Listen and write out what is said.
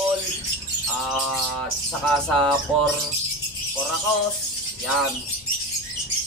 At saka sa Poracos. Yan.